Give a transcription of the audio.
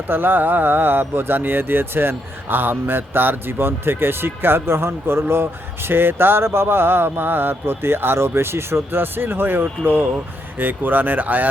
তাআলা জানিয়ে দিয়েছেন। আহমেদ তার জীবন থেকে শিক্ষা গ্রহণ করলো, সে তার বাবা মার প্রতি আরও বেশি শ্রদ্ধাশীল হয়ে উঠল। এ কোরআনের আয়াত।